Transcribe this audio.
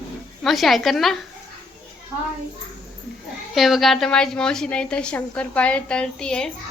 मावशी, ऐकर ना. हे बघा, आता माझी मावशी नाही तर शंकरपाळे तळतीये.